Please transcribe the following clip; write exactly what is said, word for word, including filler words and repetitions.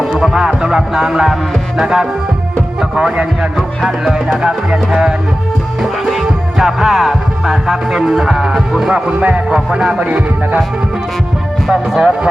สุขภาพสำหรับนางรำนะครับ ก็ขอเรียนเชิญทุกท่านเลยนะครับเรียนเชิญ เจ้าภาพนะครับเป็นอ่าคุณพ่อคุณแม่ของพ่อนาคก็ดีนะครับ ต้องขอ